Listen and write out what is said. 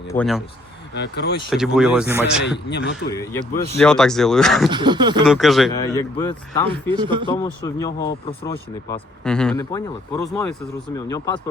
Поняв. Коротше, Тоді буду його знімати. Ні, в натурі, якби ж Я отак зроблю. Ну кажи. Якби там фішка в тому, що в нього просрочений паспорт. Мгм. Ви не поняли? По розмові це зрозуміло. В нього паспорт.